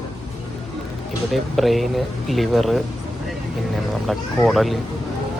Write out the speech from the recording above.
ഇവിടെ ബ്രെയിന്, ലിവറ്, പിന്നെ നമ്മുടെ കുടൽ.